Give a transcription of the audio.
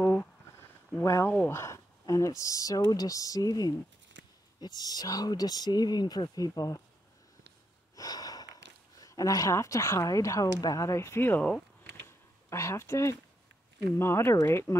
well, and it's so deceiving. It's so deceiving for people. And I have to hide how bad I feel. I have to moderate my